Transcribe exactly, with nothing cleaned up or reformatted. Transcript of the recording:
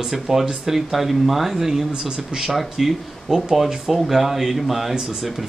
Você pode estreitar ele mais ainda se você puxar aqui, ou pode folgar ele mais se você preferir.